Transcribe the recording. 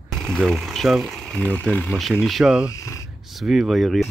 זהו, עכשיו אני נותן את מה שנשאר סביב היריעה.